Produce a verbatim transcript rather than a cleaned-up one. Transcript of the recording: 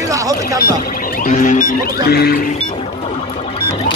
Hold the camera. Hold the camera.